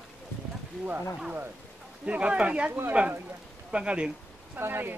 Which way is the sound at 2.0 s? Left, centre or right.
Right.